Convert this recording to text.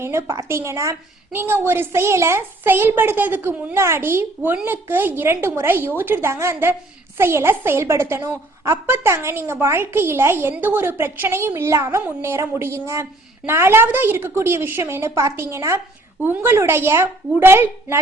என்ன பார்த்தீங்கன்னா, நீங்க ஒரு செயலை செயல்படுத்துறதுக்கு முன்னாடி 1க்கு 2 முறை யோசிச்சுதாங்க அந்த செயலை செயல்படுத்தணும். அப்பத்தாங்க நீங்க வாழ்க்கையில எந்த ஒரு பிரச்சனையும் இல்லாம முன்னேற முடியுங்க. நாலாவதா இருக்கக்கூடிய விஷயம் என்ன பார்த்தீங்கன்னா, உங்களுடைய உடல்.